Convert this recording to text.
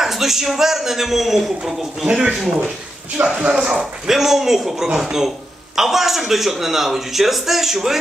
З дощем верне, немов муху проковтнув. Не дивись йому в очі. Сюди, сюди назад. Немов муху проковтнув. А ваших дочок ненавиджу через те, що ви.